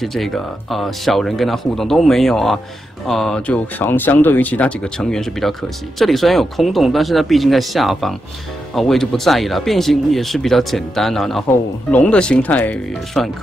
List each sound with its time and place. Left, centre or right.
0.0 s speech: centre